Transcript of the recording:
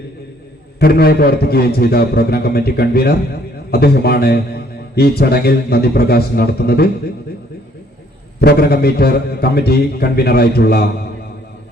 കഠിനമായി പ്രവർത്തിക്കുകയും ചെയ്ത programme committee convener, അദ്ദേഹമാണ് ഈ ചടങ്ങിൽ നന്ദി പ്രകാശനം നടത്തുന്നത്. Programme committee കൺവീനറായിട്ടുള്ള.